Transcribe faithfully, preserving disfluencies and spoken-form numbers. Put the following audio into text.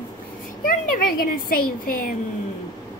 You're never gonna save him.